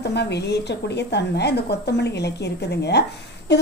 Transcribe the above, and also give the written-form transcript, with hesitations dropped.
வெளியேற்றக்கூடிய தன்மை இந்த கொத்தமல்லி இலைக்கு இருக்குதுங்க. இது.